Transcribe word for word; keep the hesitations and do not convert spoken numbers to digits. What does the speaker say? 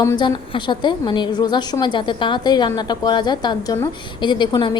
রমজান আসাতে মানে রোজার সময় যাতে তাড়াতাড়ি রান্নাটা করা যায় তার জন্য এই যে দেখুন আমি।